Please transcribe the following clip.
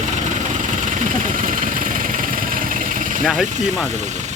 Na hai ti ma ke lo.